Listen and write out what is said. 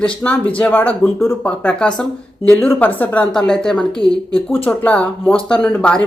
కృష్ణా, విజయవాడ, గుంటూరు, ప్రకాశం, నెల్లూరు పరిసర ప్రాంతాల్లో అయితే మనకి ఎక్కువ చోట్ల మోస్తరు నుండి భారీ